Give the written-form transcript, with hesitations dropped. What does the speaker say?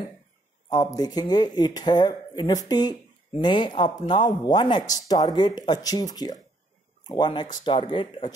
आप देखेंगे it है निफ्टी ने अपना 1x target achieve किया, 1x target.